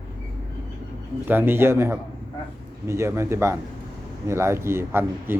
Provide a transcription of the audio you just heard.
อาจารย์มีเยอะไหมครับ ฮะ มีเยอะไหมที่บ้าน มีหลายกี่พันกี่